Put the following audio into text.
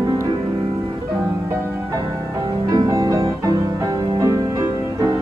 (no speech)